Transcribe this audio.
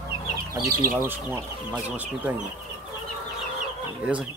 Adquirir mais umas pintainhas. Beleza?